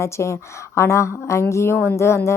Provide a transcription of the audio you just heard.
நினச்சேன். ஆனால் அங்கேயும் வந்து அந்த.